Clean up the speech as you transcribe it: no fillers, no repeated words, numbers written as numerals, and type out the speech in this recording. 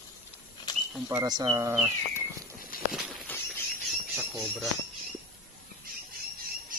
Kumpara sa cobra.